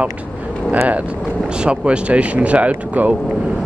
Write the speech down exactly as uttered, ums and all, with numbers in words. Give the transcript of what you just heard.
Out at subway station Zuid to go.